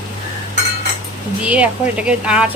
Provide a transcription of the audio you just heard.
দিয়ে এখন এটাকে নাড়া।